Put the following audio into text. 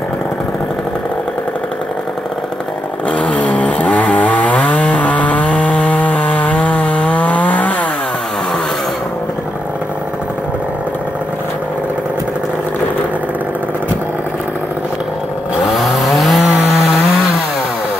(no speech)